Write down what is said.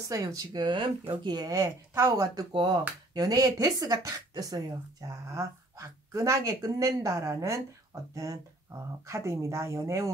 떴어요. 지금 여기에 타워가 뜨고 연애의 데스가 탁 떴어요. 자, 화끈하게 끝낸다라는 어떤 카드입니다. 연애운.